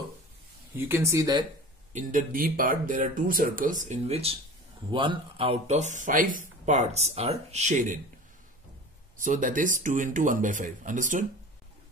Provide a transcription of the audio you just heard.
You can see that in the D part there are two circles in which 1 out of 5 parts are shaded. So that is 2 into 1 by 5. Understood?